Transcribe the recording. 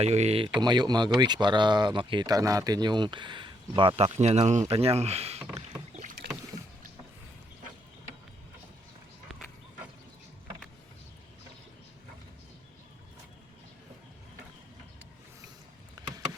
Tayo tumayo mga gawiks para makita natin yung batak niya ng kanyang.